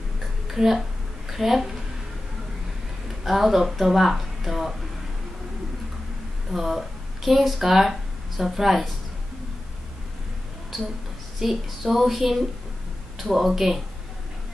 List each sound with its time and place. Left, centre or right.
0.5 s a sound: centre
3.3 s speech: centre
6.5 s speech: centre
11.3 s speech: centre